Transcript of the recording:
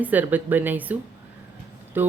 શરબત બનાવીશું. તો.